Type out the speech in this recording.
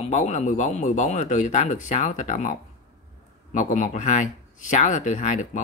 4 là 14, 14 là trừ cho 8 được 6, ta trả 1. 1 cộng 1 là 2, 6 ta trừ 2 được 4.